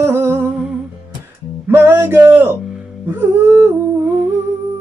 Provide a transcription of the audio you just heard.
My girl.